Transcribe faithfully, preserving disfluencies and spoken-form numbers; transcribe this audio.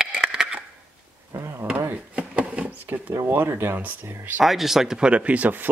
All right, let's get their water downstairs. I just like to put a piece of